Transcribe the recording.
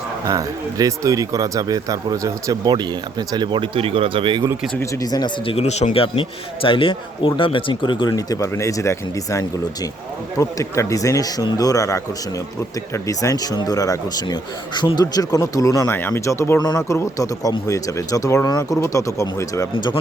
হ্যাঁ, ড্রেস তৈরি করা যাবে। তারপরে যে হচ্ছে বডি, আপনি চাইলে বডি তৈরি করা যাবে। এগুলো কিছু কিছু ডিজাইন আছে যেগুলোর সঙ্গে আপনি চাইলে ওড়না ম্যাচিং করে করে নিতে পারবেন। এই যে দেখেন ডিজাইনগুলো, জি, প্রত্যেকটা ডিজাইনই সুন্দর আর আকর্ষণীয়, প্রত্যেকটা ডিজাইন সুন্দর আর আকর্ষণীয়। সৌন্দর্যের কোনো তুলনা নাই। আমি যত বর্ণনা করব তত কম হয়ে যাবে, যত বর্ণনা করব তত কম হয়ে যাবে। আপনি যখন